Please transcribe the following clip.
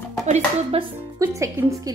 और इसको बस कुछ सेकंड्स के